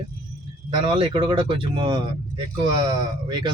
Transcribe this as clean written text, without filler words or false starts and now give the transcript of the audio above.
దానివల్ల ఇక్కడ కూడా కొంచెము ఎక్కువ వెహికల్స్.